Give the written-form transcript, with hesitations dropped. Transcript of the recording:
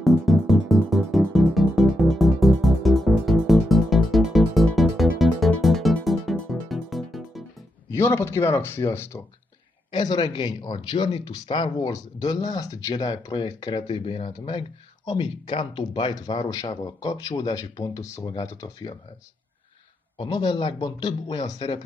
Jó napot kívánok, sziasztok! Ez a regény a Journey to Star Wars The Last Jedi projekt keretében jelent meg, ami Canto Bight városával kapcsolódási pontot szolgáltat a filmhez. A novellákban több olyan szereplő